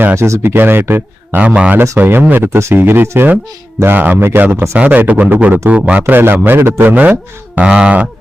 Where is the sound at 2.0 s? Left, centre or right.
Right.